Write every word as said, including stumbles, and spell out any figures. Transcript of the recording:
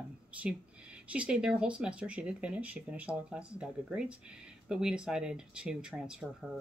She, she stayed there a whole semester. She did finish. She finished all her classes, got good grades, but we decided to transfer her.